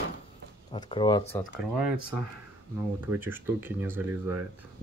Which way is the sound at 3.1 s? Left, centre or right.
Centre.